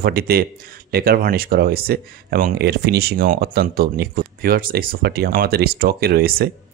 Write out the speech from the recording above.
সোফাটিতে lacquer varnish করা হয়েছে এবং এর ফিনিশিংও অত্যন্ত নিখুঁত। ভিউয়ার্স, এই সোফাটি আমাদের স্টকে রয়েছে।